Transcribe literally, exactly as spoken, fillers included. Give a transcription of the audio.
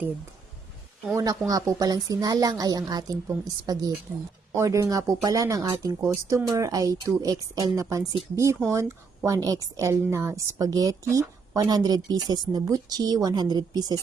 Ang una ko nga po palang sinalang ay ang atin pong spaghetti. Order nga po pala ng ating customer ay two X L na pansit bihon, one X L na spaghetti, one hundred pieces na buchi, one hundred pieces.